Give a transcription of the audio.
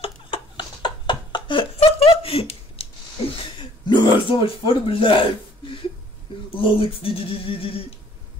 Never had so much fun in my life. Lolix D D D D D D.